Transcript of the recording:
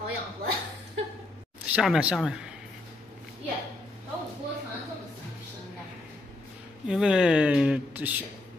好养活。下面，下面。耶，小五锅藏这么深的。因为这些。